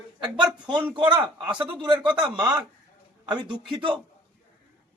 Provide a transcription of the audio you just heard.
একবার ফোন করা, আসা তো দূরের কথা, মা আমি দুঃখিত।